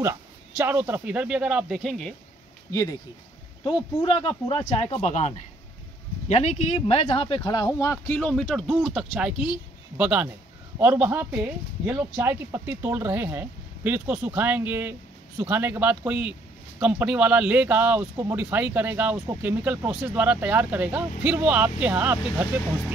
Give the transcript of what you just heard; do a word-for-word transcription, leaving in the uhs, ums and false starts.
पूरा चारों तरफ, इधर भी अगर आप देखेंगे, ये देखिए, तो वो पूरा का पूरा चाय का बगान है। यानी कि मैं जहाँ पे खड़ा हूँ वहाँ किलोमीटर दूर तक चाय की बगान है और वहाँ पे ये लोग चाय की पत्ती तोड़ रहे हैं, फिर इसको सुखाएंगे, सुखाने के बाद कोई कंपनी वाला लेगा, उसको मॉडिफाई करेगा, उसको केमिकल प्रोसेस द्वारा तैयार करेगा, फिर वो आपके यहाँ आपके घर पे पहुँचती है।